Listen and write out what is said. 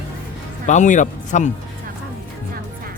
30 3.